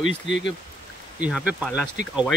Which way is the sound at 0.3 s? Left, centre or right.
Left.